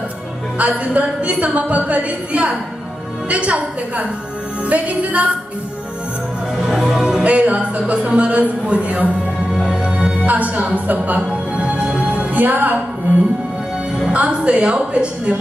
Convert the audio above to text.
Ați îndrăznit să mă păcăliți iar. De ce ați plecat? Veniți înapoi. Ei, lasă că o să mă răzbun eu. Așa am să fac. Iar acum am să iau pe cineva.